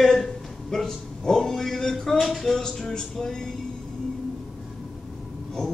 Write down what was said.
But it's only the crop duster's plane.